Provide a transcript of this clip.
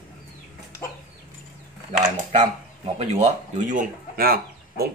Rồi 100, một cái dũa vuông, thấy không?